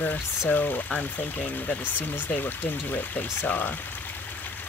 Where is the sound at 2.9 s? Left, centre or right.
Left.